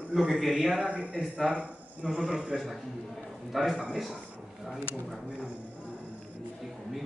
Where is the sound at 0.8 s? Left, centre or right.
Right.